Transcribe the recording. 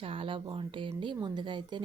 చాలా బాగుంటాయండి. ముందుగా అయితే.